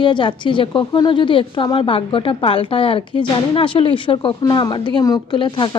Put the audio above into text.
যাচ্ছি যে কখনো যদি একটু আমার ভাগ্যটা পাল্টায় আর কি। জানি না আসলে ঈশ্বর কখনো আমার দিকে মুখ তুলে।